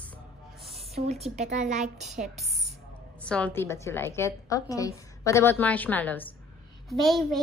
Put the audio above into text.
Salty, but I like chips. Salty, but you like it? Okay. Yes. What about marshmallows? Very, very.